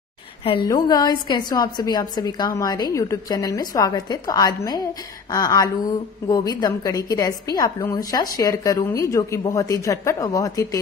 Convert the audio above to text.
Hello guys, कैसे हो आप सभी। आप सभी का हमारे यूट्यूब चैनल में स्वागत है। तो आज मैं आलू गोभी दम कड़ी की रेसिपी आप लोगों के साथ शेयर करूंगी, जो कि बहुत ही झटपट और बहुत ही।